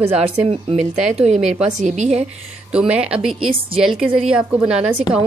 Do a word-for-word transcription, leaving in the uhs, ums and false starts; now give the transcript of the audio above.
बाज़ार से मिलता है, तो ये मेरे पास ये भी है। तो मैं अभी इस जेल के ज़रिए आपको बनाना सिखाऊँ।